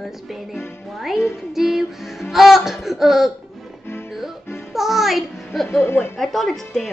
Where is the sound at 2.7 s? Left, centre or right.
Centre.